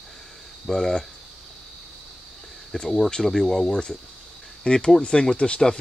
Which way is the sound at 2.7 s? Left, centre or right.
Centre.